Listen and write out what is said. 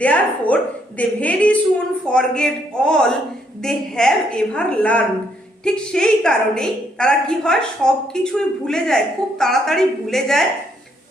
Therefore they very soon forget all they have ever learned. ঠিক সেই কারণেই তারা কি হয়, সব কিছুই ভুলে যায়, খুব তাড়াতাড়ি ভুলে যায়।